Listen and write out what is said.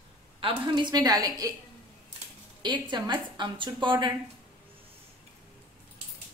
अब हम इसमें डालेंगे 1 चम्मच अमचूर पाउडर।